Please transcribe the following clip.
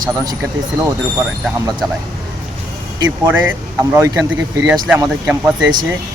সাধারণ শিক্ষার্থী ছিল, ওদের উপর একটা হামলা চালায়। এরপরে আমরা ওইখান থেকে ফিরে আসলে আমাদের ক্যাম্পাসে এসে